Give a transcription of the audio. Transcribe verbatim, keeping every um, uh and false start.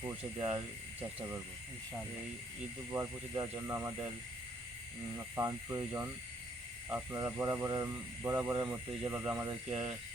পৌঁছে দেওয়ার চেষ্টা করব। এই ঈদ উপহার পৌঁছে দেওয়ার জন্য আমাদের ফান্ড প্রয়োজন। আপনারা বরাবরের বরাবরের মতোই যেভাবে আমাদেরকে।